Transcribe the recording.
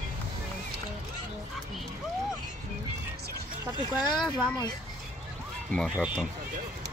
Papi, ¿cuándo nos vamos? Más rato.